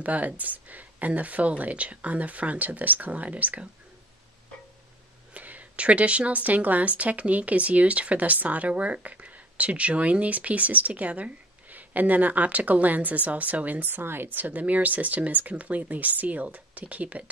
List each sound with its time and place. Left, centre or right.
0.0 s speech: right
5.3 s speech: right
13.8 s speech: right